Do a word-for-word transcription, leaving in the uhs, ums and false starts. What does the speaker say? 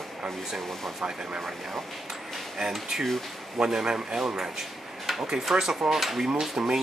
I'm using one point five millimeter right now, and two one millimeter Allen wrench. Okay, first of all, remove the main